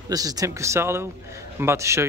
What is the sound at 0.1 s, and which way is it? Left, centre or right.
A man's voice, centre.